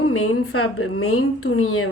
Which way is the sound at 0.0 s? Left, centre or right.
Left.